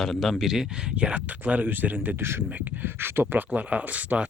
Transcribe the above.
Biri yarattıkları üzerinde düşünmek. Şu topraklar asla.